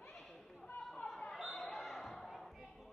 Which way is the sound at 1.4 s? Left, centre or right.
Centre.